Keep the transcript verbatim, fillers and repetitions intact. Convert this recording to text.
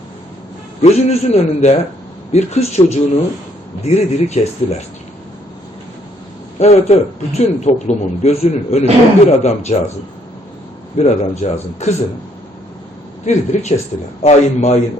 Gözünüzün önünde bir kız çocuğunu diri diri kestiler. Evet evet, bütün toplumun gözünün önünde bir adamcağızın, bir adamcağızın kızını diri diri kestiler. Ayin mayin.